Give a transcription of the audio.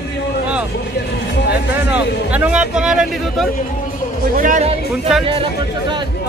Oh. Eto, no. Ano nga pangalan dito, tol? Funchal. Funchal? Portugal.